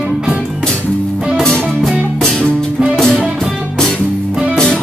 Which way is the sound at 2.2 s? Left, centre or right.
Centre.